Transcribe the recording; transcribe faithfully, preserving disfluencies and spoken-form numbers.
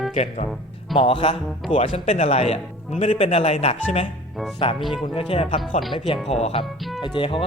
เกินก่อน หมอคะผัวฉันเป็นอะไรอ่ะ มันไม่ได้เป็นอะไรหนักใช่ไหม สามีคุณก็แค่พักผ่อนไม่เพียงพอครับ ไอเจเขาก็